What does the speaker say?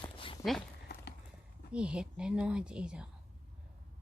เนี่ย นี่เห็ดน้อยๆ จะอี้เจ้า